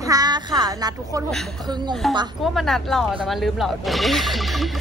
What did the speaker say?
5ค่ะ นัดทุกคน6:30งงปะ กูว่ามันนัดหล่อแต่มันลืมหล่อตัวเอง